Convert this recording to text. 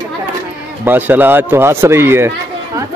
माशाल्लाह, आज तो हंस रही है।